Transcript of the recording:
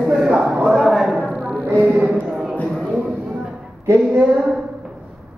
Esto está. Ahora, ¿qué idea?